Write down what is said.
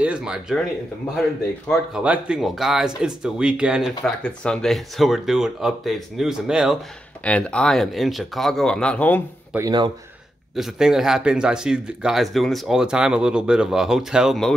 Is my journey into modern day card collecting. Well, guys, it's the weekend. In fact, it's Sunday, so we're doing updates, news, and mail. And I am in Chicago. I'm not home, but you know, there's a thing that happens. I see guys doing this all the time, a little bit of a hotel motel.